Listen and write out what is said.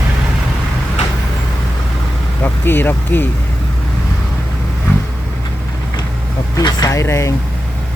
ร็อกกี้ร็อกกี้ ร็อกกี้สายแรง